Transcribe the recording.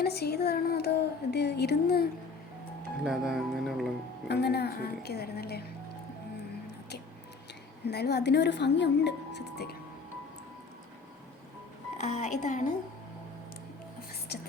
അങ്ങനെ ചെയ്തതാണോ അതോ ഇത് ഇരുന്ന്? അല്ല, അത് അങ്ങനെയുള്ള. അങ്ങനെ ആക്കിയതായിരുന്നല്ലേ? ഓക്കെ, എന്തായാലും അതിനൊരു ഭംഗിയുണ്ട് സത്യത്തിൽ. ഇതാണ് ഫസ്റ്റത്തെ.